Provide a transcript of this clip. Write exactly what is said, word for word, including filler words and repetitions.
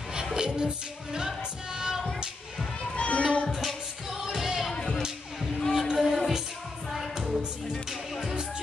In a torn up town, no postcode envy, but every song's like O T.